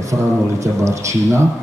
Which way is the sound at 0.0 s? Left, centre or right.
Right.